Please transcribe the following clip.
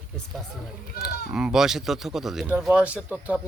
Piece পাসি ভাই। বয়সের তথ্য কতদিন? এটার বয়সের তথ্য আপনি।